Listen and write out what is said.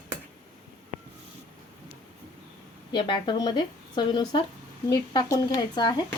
या बॅटरमध्ये चवीनुसार मीठ टाकून घ्यायचं आहे.